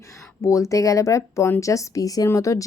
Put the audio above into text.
বলতে গেলে প্রায় 50 পিসের মতো।